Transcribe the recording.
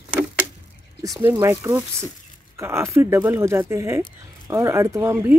इसमें माइक्रोब्स काफ़ी डबल हो जाते हैं और अर्थवर्म भी।